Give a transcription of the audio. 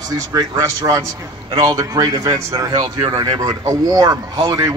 These great restaurants, and all the great events that are held here in our neighborhood. A warm holiday.